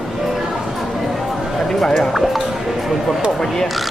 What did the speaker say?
แผ่นดินไหวเหรอเหมือนฝนตกเมื่อกี้อะ